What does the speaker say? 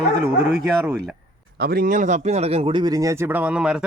ഉപദ്രവിക്കാറുമില്ല. അവരിങ്ങനെ തപ്പി നടക്കും. കുടി പിരിഞ്ഞേച്ച് ഇവിടെ വന്ന് മരത്തെ.